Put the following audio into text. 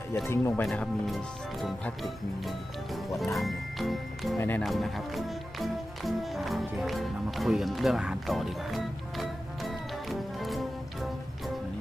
อย่าทิ้งลงไปนะครับ มีถุงพลาสติกมีขวดน้ำอยู่ ไม่แนะนำนะครับ โอเคเรามาคุยกันเรื่องอาหารต่อดีกว่า